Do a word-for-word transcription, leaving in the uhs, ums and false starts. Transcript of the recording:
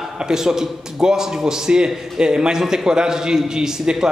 A pessoa que, que gosta de você, é, mas não tem coragem de, de se declarar.